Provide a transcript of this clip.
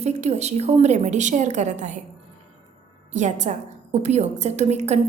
Effective अशी home remedy share करत आहे. याचा उपयोग जर तुम्ही.